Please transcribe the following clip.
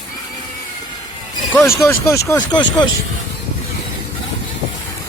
Koş koş koş koş koş koş.